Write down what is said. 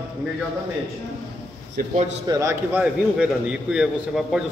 Imediatamente. Você pode esperar que vai vir um veranico e aí você pode